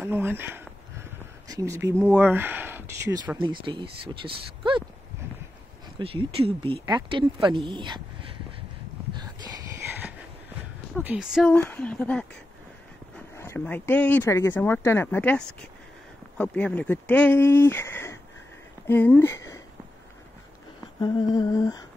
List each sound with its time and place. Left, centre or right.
0.0 s a sound: centre
1.5 s speech: centre
5.9 s speech: right
9.1 s a sound: centre
11.0 s speech: centre
13.4 s speech: centre
21.0 s speech: centre